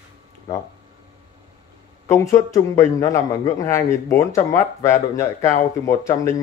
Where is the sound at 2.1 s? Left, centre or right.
Centre.